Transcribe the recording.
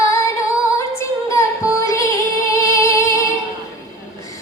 ചിങ്കപ്പുലി.